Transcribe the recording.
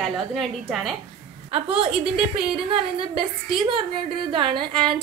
അതിന് വേണ്ടിയിട്ടാണ്. അപ്പോൾ ഇതിന്റെ പേരെന്ന് പറയുന്നത് ബെസ്റ്റി എന്ന് പറഞ്ഞൊരു ഇതാണ്. ആൻഡ്